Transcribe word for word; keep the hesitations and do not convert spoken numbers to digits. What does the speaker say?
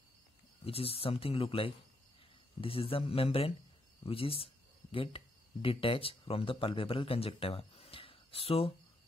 Which is something look like this is the membrane which is get detached from the palpebral conjunctiva. So.